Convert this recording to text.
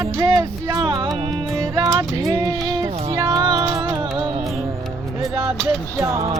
Radhe Shyam Radhe Shyam Radhe Shyam.